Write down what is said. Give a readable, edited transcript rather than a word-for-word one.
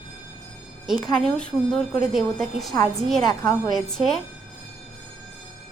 এখানেও সুন্দর করে দেবতাকে সাজিয়ে রাখা হয়েছে।